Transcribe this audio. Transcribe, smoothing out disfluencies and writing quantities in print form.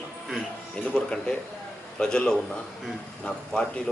ఎందుకొరకంటే ప్రజల్లో ఉన్న నాకు పార్టీలో.